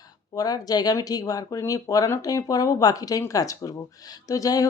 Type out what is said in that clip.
পড়ার জায়গা আমি ঠিক বার করে নিয়ে পড়ানোর টাইমে পড়াবো, বাকি টাইম কাজ করব। তো যাই হোক।